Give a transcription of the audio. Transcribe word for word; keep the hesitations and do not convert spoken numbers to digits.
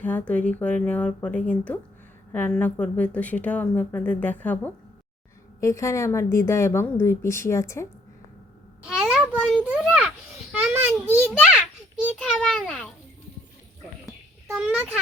তৈরি করে নেওয়ার পরে কিন্তু রান্না করবে, তো সেটাও আমি আপনাদের দেখাবো। এখানে আমার দিদা এবং দুই পিসি আছে। হ্যালো বন্ধুরা, আমার দিদা পিঠা বানায়, তোমরা।